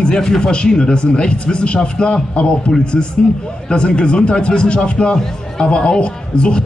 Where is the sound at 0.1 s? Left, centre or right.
Centre.